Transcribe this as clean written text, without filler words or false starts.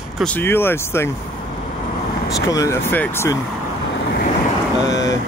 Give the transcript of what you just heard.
Of course, the ULEZ thing is coming into effect soon.